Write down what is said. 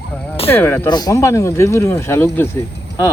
এ বেটা, তোরা কোম্পানি যে পরিমাণ শালুক দিছে।